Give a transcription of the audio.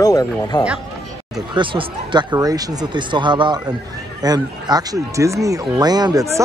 Show everyone, huh? Yep. The Christmas decorations that they still have out, and actually Disneyland itself.